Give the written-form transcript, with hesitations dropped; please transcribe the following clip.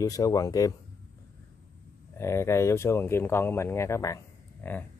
Vú sữa hoàng kim, cây vú sữa hoàng kim con của mình nha các bạn.